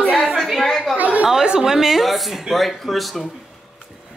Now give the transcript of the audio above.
Oh, it's women's. Versace Bright Crystal.